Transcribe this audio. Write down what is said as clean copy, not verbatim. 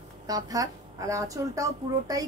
কাঁথার, আর আঁচলটাও পুরোটাই।